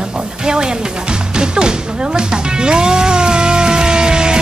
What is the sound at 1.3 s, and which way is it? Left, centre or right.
Music, right.